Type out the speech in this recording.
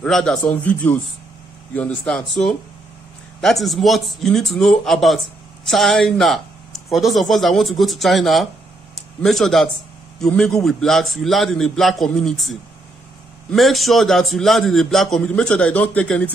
Rather, some videos, you understand? So that is what you need to know about China. For those of us that want to go to China, make sure that you mingle with blacks, you land in a black community. Make sure that you land in a black community. Make sure that you don't take anything.